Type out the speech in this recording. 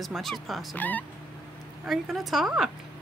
As much as possible. Are you going to talk?